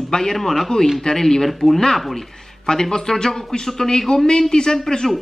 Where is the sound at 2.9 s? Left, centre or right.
Left.